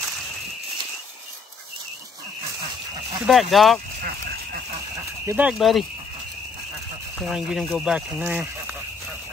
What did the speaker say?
Get back, dog. Get back, buddy. See if I can get him to go back in there.